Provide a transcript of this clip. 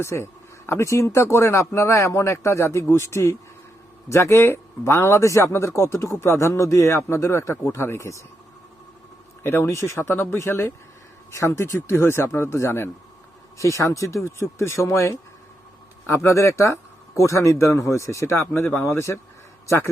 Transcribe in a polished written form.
আপনি চিন্তা করেন, আপনারা এমন একটা জাতি গোষ্ঠী যাকে বাংলাদেশে আপনাদের কতটুকু প্রাধান্য দিয়ে আপনাদেরও একটা কোঠা রেখেছে। এটা 1997 সালে শান্তি চুক্তি হয়েছে, আপনারা তো জানেন। সেই শান্তি চুক্তির সময়ে আপনাদের একটা কোঠা নির্ধারণ হয়েছে, সেটা আপনাদের বাংলাদেশের চাকরি।